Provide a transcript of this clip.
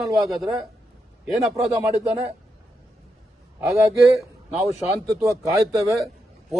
ಹಾಗಾದ್ರೆ ಏನ್ ಅಪರಾಧ ಮಾಡಿದ್ದಾನೆ? ಹಾಗಾಗಿ ನಾವು ಶಾಂತಿಯುತವಾಗಿ ಕಾಯ್ತೇವೆ.